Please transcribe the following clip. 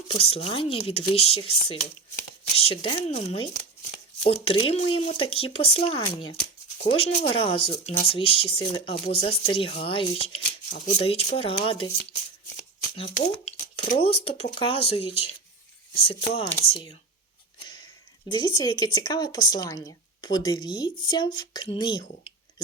Послання від вищих сил. Щоденно ми отримуємо такі послання. Кожного разу нас вищі сили або застерігають, або дають поради, або просто показують ситуацію. Дивіться, яке цікаве послання. Подивіться в книгу.